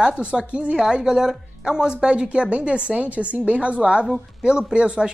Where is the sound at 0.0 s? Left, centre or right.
Right.